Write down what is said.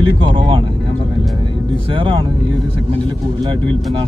കുറവാണ്. ഞാൻ പറഞ്ഞില്ലേ, ഡിസയർ ആണ് ഈ ഒരു സെഗ്മെന്റിൽ കൂടുതലായിട്ട് വിൽപ്പന.